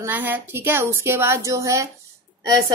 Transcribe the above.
है, ठीक है। उसके बाद जो है।